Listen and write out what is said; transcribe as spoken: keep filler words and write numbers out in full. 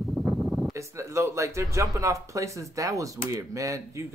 It's not, like they're jumping off places. That was weird, man. You.